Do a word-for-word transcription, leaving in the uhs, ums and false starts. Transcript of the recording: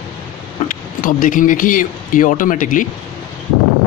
तो आप देखेंगे कि ये ऑटोमेटिकली।